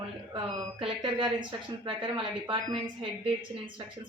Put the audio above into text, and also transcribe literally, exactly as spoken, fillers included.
Collector గారి instructions ప్రకారం, అలా డిపార్ట్మెంట్స్ హెడ్ ఇచ్చిన ఇన్స్ట్రక్షన్స్.